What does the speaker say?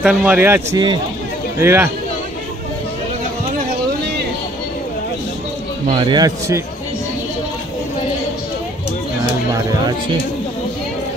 Está el mariachi. Mira. Mariachi. El mariachi.